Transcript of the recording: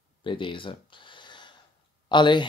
Bij deze. Allee.